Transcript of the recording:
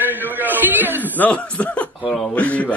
He is. No, stop. Hold on, what do you mean by